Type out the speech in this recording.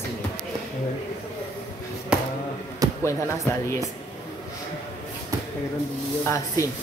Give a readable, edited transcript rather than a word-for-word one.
Cuentan hasta 10. Así.